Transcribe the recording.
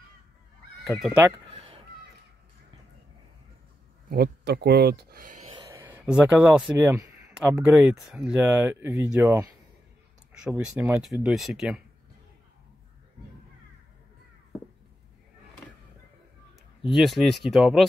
Как-то так. Вот такой вот. Заказал себе апгрейд для видео, чтобы снимать видосики. Если есть какие-то вопросы,